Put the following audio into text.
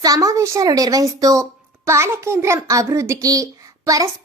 సమావేశాలు నిర్వహిస్తూ పాల కేంద్రం అభివృద్ధికి పరస్పర.